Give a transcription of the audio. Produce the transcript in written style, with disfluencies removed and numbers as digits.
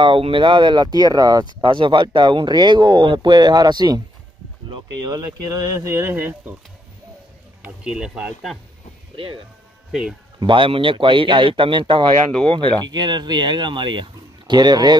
Humedad de la tierra, ¿hace falta un riego o se puede dejar así? Lo que yo le quiero decir es esto. Aquí le falta. ¿Riega? Sí. Vaya, muñeco, ahí también está fallando vos, mira. Aquí quiere riega, María. ¿Quiere riega?